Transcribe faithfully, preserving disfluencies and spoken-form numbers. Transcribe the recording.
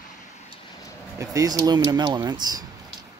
If these aluminum elements